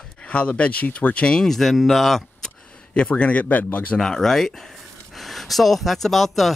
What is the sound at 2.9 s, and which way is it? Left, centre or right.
Speech, centre.